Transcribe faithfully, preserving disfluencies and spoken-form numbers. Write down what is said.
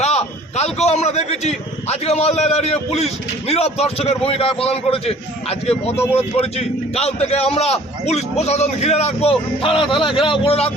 না। কালকেও আমরা দেখেছি, আজকে মালদায় দাঁড়িয়ে পুলিশ নীরব দর্শকের ভূমিকায় পালন করেছে। আজকে পথ অবরোধ করেছি, কাল থেকে আমরা পুলিশ প্রশাসন ঘিরে রাখবো, থানা থানা ঘেরাও করে রাখবো।